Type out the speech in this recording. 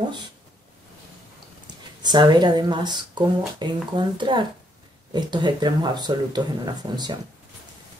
Saber además cómo encontrar estos extremos absolutos en una función.